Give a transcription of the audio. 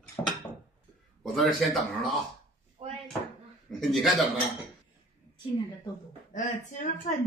我在这先等着了啊。我也等了。你还等呢？听听这豆豆，其实饭。